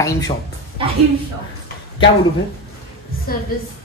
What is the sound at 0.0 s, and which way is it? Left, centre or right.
Speech, centre.